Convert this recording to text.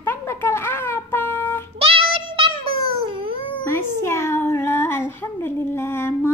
Bekal apa? Daun bambu. Masya Allah, alhamdulillah.